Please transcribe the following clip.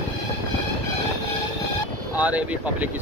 RAV public.